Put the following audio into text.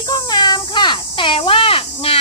ก็งามค่ะ แต่ว่าง